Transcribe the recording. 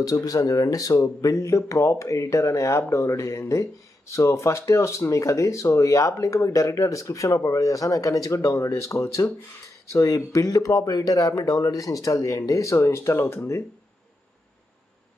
చూపిస్తాను చూడండి. So build ప్రాప్ editor అనే యాప్ డౌన్లోడ్ చేయండి. సో ఫస్టే వస్తుంది మీకు అది. సో ఈ యాప్ లింక్ మీకు డైరెక్ట్గా డిస్క్రిప్షన్లో ప్రొవైడ్ చేస్తాను, అక్కడి నుంచి కూడా డౌన్లోడ్ చేసుకోవచ్చు. సో ఈ బిల్డ్ ప్రాప్ ఎడిటర్ యాప్ని డౌన్లోడ్ చేసి ఇన్స్టాల్ చేయండి. సో ఇన్స్టాల్ అవుతుంది.